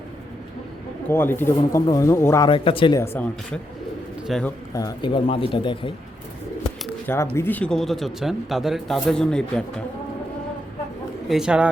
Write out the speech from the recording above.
কোয়ালিটিতে কোনো কম্প্রোমাইজ। ওর আরও একটা ছেলে আছে আমার কাছে। যাই হোক, এবার মাদিটা দেখাই। যারা বিদেশি কবুতর চাচ্ছেন তাদের জন্য এই পেয়ারটা। এছাড়া।